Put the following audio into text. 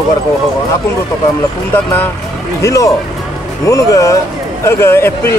Ko ho akum ru toka emla kumdak na. Hilo ngunu ge ege April.